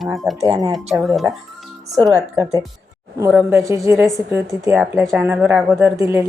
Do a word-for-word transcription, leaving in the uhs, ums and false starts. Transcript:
करते आणि आजच्या व्हिडिओला सुरुवात करते. मुरंब्याची जी रेसिपी होती ती आपल्या चॅनलवर अगोदर दिलेली.